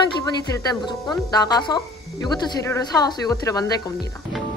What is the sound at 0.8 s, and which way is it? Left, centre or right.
Speech, centre.